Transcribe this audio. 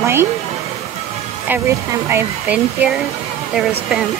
Lane. Every time I've been here, there has been